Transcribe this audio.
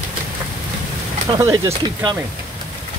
Oh, they just keep coming.